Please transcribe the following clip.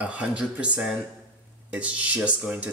100%, it's just going to